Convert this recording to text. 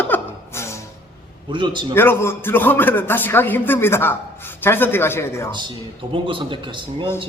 우리로 치면 여러분 들어오면은 다시 가기 힘듭니다. 잘 선택하셔야 돼요. 그치, 도봉구 선택했으면.